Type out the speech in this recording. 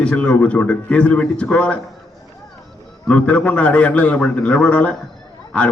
స్టేషన్లో కూర్చోంటే కేసులు పెట్టించుకోవాలి. నువ్వు తినకుండా ఆడే ఎండలో నిలబడాలి.